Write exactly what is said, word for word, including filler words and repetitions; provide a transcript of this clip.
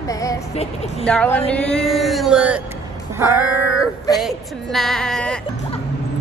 Darling, you look perfect tonight.